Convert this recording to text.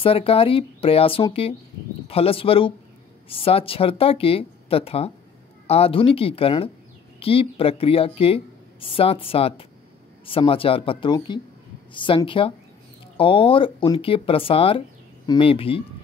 सरकारी प्रयासों के फलस्वरूप साक्षरता के तथा आधुनिकीकरण की प्रक्रिया के साथ साथ समाचार पत्रों की संख्या और उनके प्रसार में भी।